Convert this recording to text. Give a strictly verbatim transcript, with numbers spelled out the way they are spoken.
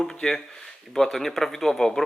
I była to nieprawidłowa obróbka.